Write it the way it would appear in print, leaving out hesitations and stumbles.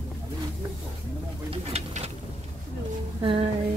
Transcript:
Hi.